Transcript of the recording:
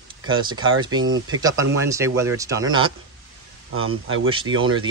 because the car is being picked up on Wednesday, whether it's done or not. I wish the owner the